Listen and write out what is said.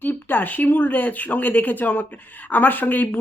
টিপটা শিমুলের সঙ্গে দেখেছো আমাকে, আমার সঙ্গে এই।